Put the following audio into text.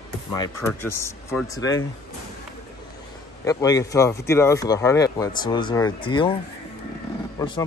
My purchase for today. Yep, like $50 for the hard hat. What, so is there a deal or something?